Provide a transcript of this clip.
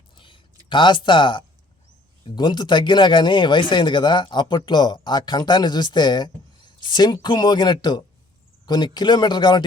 కాస్త గొంతు తగ్గినా కానీ వయసు అయింది కదా, అప్పట్లో ఆ కంఠాన్ని చూస్తే శంకు మోగినట్టు కొన్ని కిలోమీటర్లు కావాలంటే.